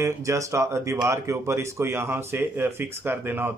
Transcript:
Just दीवार के ऊपर इसको यहाँ से फिक्स कर देना होता।